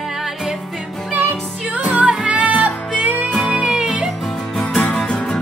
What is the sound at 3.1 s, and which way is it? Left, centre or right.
Music, centre.